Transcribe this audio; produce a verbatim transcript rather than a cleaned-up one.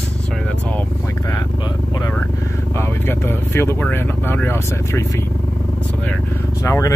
Sorry, that's all like that, but whatever. Uh, we've got the field that we're in, boundary offset three feet. So there. So now we're gonna